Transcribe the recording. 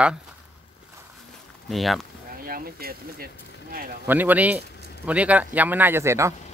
นี่ครับ ยังไม่เสร็จไม่เสร็จง่ายหรอก วันนี้ก็ยังไม่น่าจะเสร็จเนาะ